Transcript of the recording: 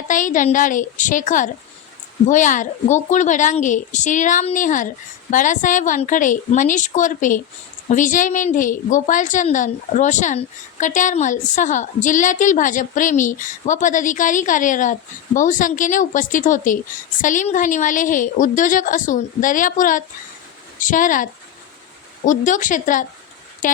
ताई दंडाळे, शेखर भोयार, गोकुळ भडांगे, श्रीराम नेहर, बाळासाहेब वानखडे, मनीष कोरपे, विजय मेंढे, गोपाल चंदन, रोशन कट्यारमल सह जिल्ह्यातील भाजपप्रेमी व पदाधिकारी कार्यरत बहुसंख्येने उपस्थित होते. सलीम घाणीवाले हे उद्योजक असून दर्यापुरात शहरात उद्योग क्षेत्रात.